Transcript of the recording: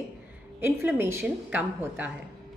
Inflammation कम होता है।